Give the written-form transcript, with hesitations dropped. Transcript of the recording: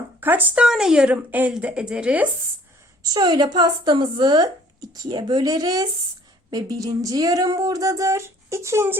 Kaç tane yarım elde ederiz? Şöyle pastamızı ikiye böleriz ve birinci yarım buradadır. İkinci